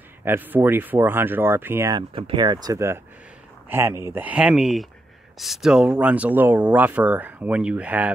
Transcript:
at 4,400 RPM compared to the Hemi. The Hemi still runs a little rougher when you have